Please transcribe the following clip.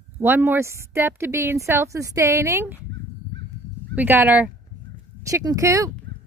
One more step to being self-sustaining. We got our chicken coop.